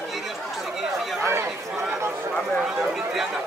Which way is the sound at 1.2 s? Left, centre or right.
Right.